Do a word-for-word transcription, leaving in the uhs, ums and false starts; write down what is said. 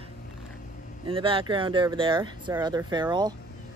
In the background over there is our other feral.